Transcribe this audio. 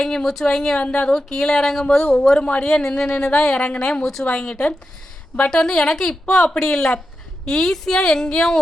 மூச்சு வாங்கி வந்து அதுவும் கீழே இறங்கும்போது ஒவ்வொரு மாடியாக நின்று நின்று தான் இறங்குனேன் மூச்சு வாங்கிட்டு. பட் வந்து எனக்கு இப்போ அப்படி இல்லை, ஈஸியாக எங்கேயும்.